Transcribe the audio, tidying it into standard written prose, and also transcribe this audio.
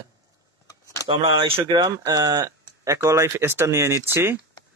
তো আমরা 250 গ্রাম অ্যাকোয়ালাইফ স্টার নিয়ে নিচ্ছি।